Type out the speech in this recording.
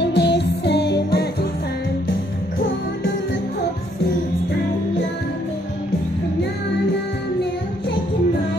Is so much fun. Corn on the cob, sweet and yummy. Banana milkshake in my